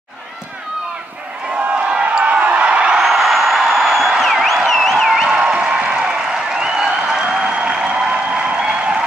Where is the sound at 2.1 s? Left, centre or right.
Right.